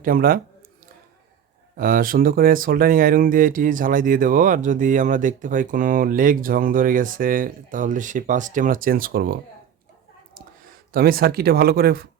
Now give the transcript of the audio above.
আমরা সুন্দর করে সোল্ডারিং আয়রন দিয়ে এটি ঝালাই দিয়ে দেবো। আর যদি আমরা দেখতে পাই কোনো লেগ জং ধরে গেছে, তাহলে সেই পার্টসটি আমরা চেঞ্জ করব। তো আমি সার্কিটে ভালো করে